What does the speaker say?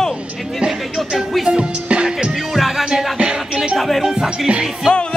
Entiende que yo te enjuicio. Para que Piura gane la guerra tiene que haber un sacrificio.